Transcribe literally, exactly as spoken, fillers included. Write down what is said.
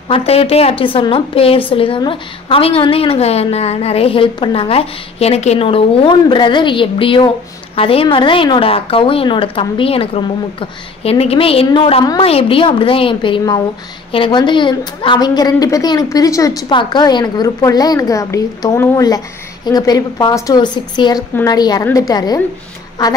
மற்றவகிட்டே யார்கிட்டையும் சொன்னோம், பேர் சொல்லி தான் அவங்க வந்து எனக்கு ந- நிறைய ஹெல்ப் பண்ணாங்க. எனக்கு என்னோடய ஓன் பிரதர் எப்படியோ அதே மாதிரி தான் என்னோடய அக்காவும் என்னோடய தம்பியும் எனக்கு ரொம்ப முக்கியம். என்றைக்குமே என்னோடய அம்மா எப்படியோ அப்படி தான் என் பெரியம்மாவும். எனக்கு வந்து அவங்க ரெண்டு பேர்த்தையும் எனக்கு பிரித்து வச்சு பார்க்க எனக்கு விருப்பம் இல்லை, எனக்கு அப்படி தோணவும் இல்லை. எங்கள் பெரியப்பா பாஸ்ட்டு ஒரு சிக்ஸ் இயர்ஸ்க்கு முன்னாடி இறந்துட்டார். அதை.